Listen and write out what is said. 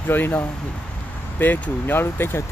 Zoo li no, peb yuav tsum nyob lub teb chaws.